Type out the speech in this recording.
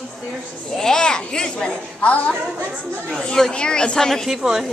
Yeah, whose wedding? Huh? Look, a ton of people are here.